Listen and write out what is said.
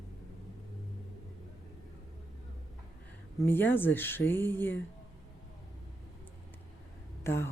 М'язи шиї та